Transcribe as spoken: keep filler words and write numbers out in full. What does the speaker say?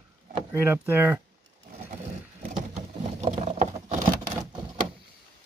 Right up there.